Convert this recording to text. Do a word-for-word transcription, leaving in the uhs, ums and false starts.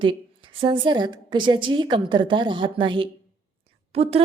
संसारात कशाचीही कमतरता राहत नाही. पुत्र.